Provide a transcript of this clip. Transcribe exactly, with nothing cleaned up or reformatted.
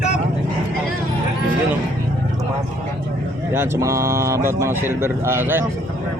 Yun, oh. Yan, sa mga about mga silver, ah, eh,